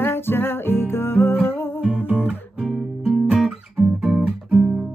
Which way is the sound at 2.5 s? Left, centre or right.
Centre.